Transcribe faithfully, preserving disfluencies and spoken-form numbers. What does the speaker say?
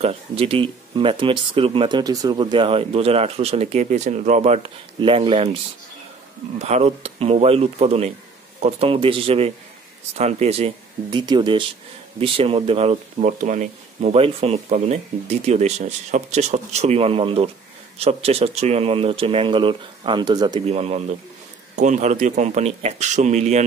যেটি ম্যাথমেটিক্সের ম্যাথমেটিক্সের উপর দেওয়া হয়, দু হাজার আঠেরো সালে কে পেয়েছেন? Robert Langlands. ভারত মোবাইল উৎপাদনে কততম দেশ হিসেবে স্থান পেয়েছে? দ্বিতীয় দেশ। বিশ্বের মধ্যে ভারত বর্তমানে মোবাইল ফোন উৎপাদনে দ্বিতীয় দেশ হয়েছে। সবচেয়ে স্বচ্ছ বিমানবন্দর, সবচেয়ে স্বচ্ছ বিমানবন্দর হচ্ছে ম্যাঙ্গালোর আন্তর্জাতিক বিমানবন্দর। কোন ভারতীয় কোম্পানি একশো মিলিয়ন